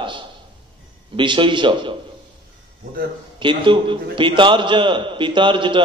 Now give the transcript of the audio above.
বিষয়ী সব। কিন্তু পিতার যেটা।